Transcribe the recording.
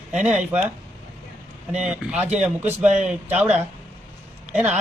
એને આપ્યા. અને આજે મુકેશભાઈ ચાવડા એના.